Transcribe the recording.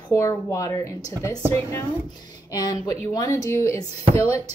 Pour water into this right now. And what you want to do is fill it.